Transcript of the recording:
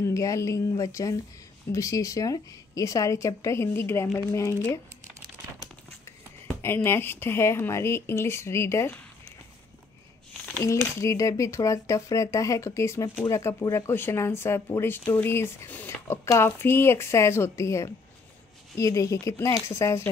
संज्ञा, लिंग, वचन, विशेषण, ये सारे चैप्टर हिंदी ग्रामर में आएंगे। एंड नेक्स्ट है हमारी English reader. English reader भी थोड़ा टफ रहता है क्योंकि इसमें पूरा का पूरा क्वेश्चन आंसर, पूरी स्टोरीज और काफ़ी एक्सरसाइज होती है। ये देखिए कितना एक्सरसाइज।